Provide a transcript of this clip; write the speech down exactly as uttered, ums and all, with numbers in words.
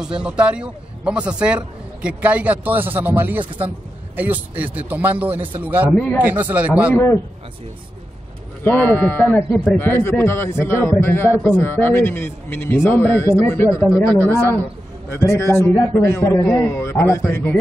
Del notario, vamos a hacer que caiga todas esas anomalías que están ellos este, tomando en este lugar, Amigas, que no es el adecuado. Amigos, Así es. Todos los que están aquí presentes, me quiero presentar con ustedes. Mi nombre es Demetrio Altamirano Nava, precandidato del P R D a la presidencia.